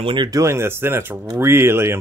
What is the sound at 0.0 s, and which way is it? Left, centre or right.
Speech, centre.